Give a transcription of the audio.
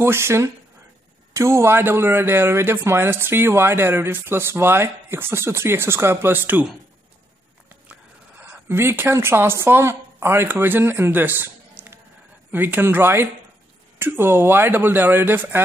Question 2y double derivative minus 3y derivative plus y equals to 3x square plus 2. We can transform our equation in this. We can write y double derivative.